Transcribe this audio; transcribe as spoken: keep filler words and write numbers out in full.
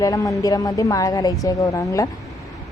आपल्याला मंदिरामध्ये माळ घालायची आहे गौरांगला.